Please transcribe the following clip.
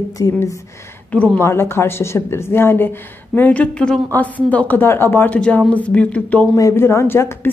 Ettiğimiz durumlarla karşılaşabiliriz. Yani mevcut durum aslında o kadar abartacağımız büyüklükte olmayabilir ancak biz